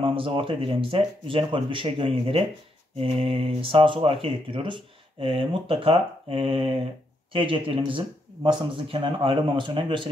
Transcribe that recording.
Parmağımızı orta direğimize üzerine koyduğumuz düşey gönyeleri sağa sola hareket ettiriyoruz. Mutlaka T cetvelimizin masamızın kenarına ayrılmaması önem göstereceğiz.